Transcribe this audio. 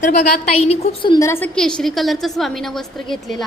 तर बघा, ताईंनी खूप सुंदर असं केशरी कलरचं स्वामींना वस्त्र घेतलेलं.